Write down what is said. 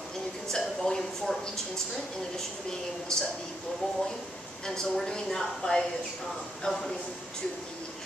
And you can set the volume for each instrument in addition to being able to set the global volume. And so we're doing that by outputting to the